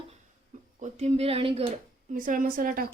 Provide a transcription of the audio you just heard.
कोथिंबीर आणि मिसळ मसाला टाकू.